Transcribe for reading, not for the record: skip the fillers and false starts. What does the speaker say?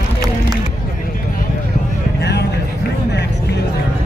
Now they're through Maxfield.